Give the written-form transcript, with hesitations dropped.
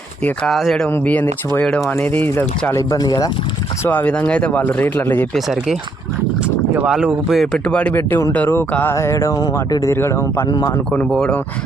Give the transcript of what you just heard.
ఇక కాసేయడం, బియ్యం తెచ్చిపోయడం అనేది ఇది చాలా ఇబ్బంది కదా. సో ఆ విధంగా అయితే వాళ్ళు రేట్లు అట్లా చెప్పేసరికి ఇక వాళ్ళు పెట్టుబడి పెట్టి ఉంటారు. కాయడం, అటు ఇటు తిరగడం, పని మానుకొని పోవడం.